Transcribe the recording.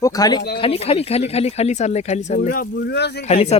हो, खाली खाली खाली खाली खाली खाली चाललंय, खाली चाललंय, खाली चाललंय.